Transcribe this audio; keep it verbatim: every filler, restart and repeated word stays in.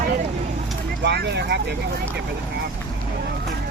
วางด้วยนะครับ เดี๋ยวมีคนมาเก็บไปนะครับ